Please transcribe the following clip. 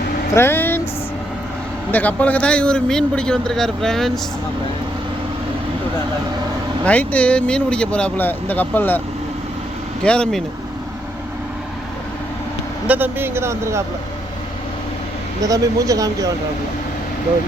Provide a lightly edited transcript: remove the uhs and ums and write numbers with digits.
Friends, இந்த கப்பலுக்கு தான் இவர் மீன் பிடிக்க வந்திருக்காரு ஃப்ரெண்ட்ஸ். நைட்டு மீன் பிடிக்க போகிறாப்புல இந்த கப்பலில், கேர மீன். இந்த தம்பி இங்கே தான் வந்திருக்காப்புல. இந்த தம்பி மூஞ்ச காமிக்க வேண்டாப்புல.